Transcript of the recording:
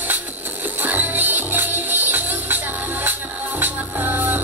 (no speech)